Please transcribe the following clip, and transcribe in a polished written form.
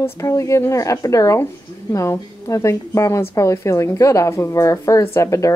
Was probably getting her epidural. No, I think Mama's probably feeling good off of her first epidural.